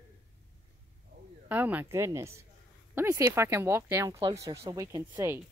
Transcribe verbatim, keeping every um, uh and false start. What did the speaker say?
Oh my goodness. Let me see if I can walk down closer so we can see.